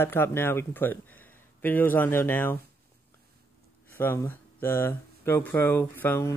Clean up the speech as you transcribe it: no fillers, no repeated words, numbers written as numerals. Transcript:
Laptop now, we can put videos on there now from the GoPro, phone.